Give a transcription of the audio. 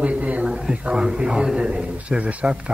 E quando se.